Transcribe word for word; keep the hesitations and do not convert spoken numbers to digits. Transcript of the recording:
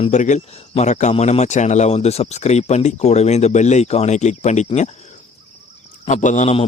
நண்பர்கள் மறக்காமல் நம்ம சேனலை வந்து சப்ஸ்கிரைப் பண்ணி கூடவே இந்த பெல் ஐக்கானை கிளிக் பண்ணிக்கங்க. அப்போ தான் நம்ம.